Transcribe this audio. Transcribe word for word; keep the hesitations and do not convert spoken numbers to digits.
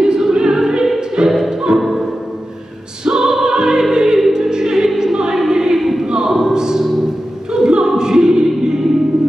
Is really tip-top. So I mean to change my name Blobs to Blobgini.